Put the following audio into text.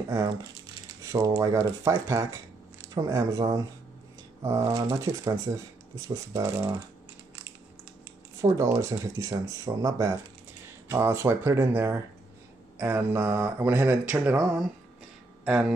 Amp. So I got a 5-pack from Amazon. Not too expensive. This was about $4.50, so not bad. So I put it in there, and I went ahead and turned it on, and